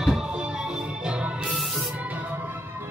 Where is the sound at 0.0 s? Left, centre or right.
Centre; by 2.5 s right.